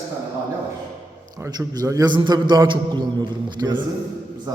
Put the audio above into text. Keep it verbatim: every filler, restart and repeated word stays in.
Tane hane var. Ay, çok güzel. Yazın tabii daha çok kullanılıyordur muhtemelen. Yazın.